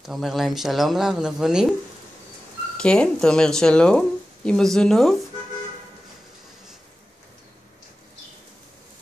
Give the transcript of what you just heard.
אתה אומר להם שלום לארנבונים? כן, אתה אומר שלום עם הזנב?